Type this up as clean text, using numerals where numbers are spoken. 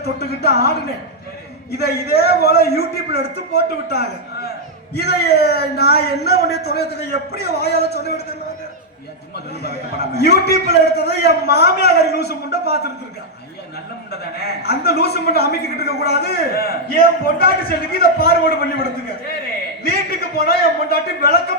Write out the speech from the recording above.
தொட்டுக்கிட்டு ஆடுனேன். இதை இதே போல யூடியூப்ல எடுத்து போட்டு விட்டாங்க. இதை நான் என்ன பண்ணி தொலையத்துக்கு எப்படி வாயால சொல்ல விடுது? ஏன் சும்மா சொல்லு வெக்கப்படாம. யூடியூப்ல எடுத்ததை என் மாமியார் லூசு முண்டை பார்த்துட்டு இருக்கா. ஐயா நல்ல முண்டை தானே. அந்த லூசு முண்டை அமைக்கிட்டு இருக்க கூடாது. என் பொண்டாட்டி செல்லுக்கு இதை பார்வோர்டு பண்ணி விடுத்துங்க. சரி. வீட்டுக்கு போனா என் பொண்டாட்டி விளக்க.